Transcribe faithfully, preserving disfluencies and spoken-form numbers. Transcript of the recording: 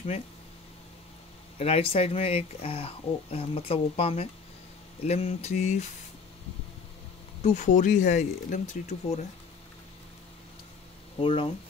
में right side में एक आ, ओ, आ, मतलब ओपाम है, L M three two four ही है, L M three two four है। Hold down.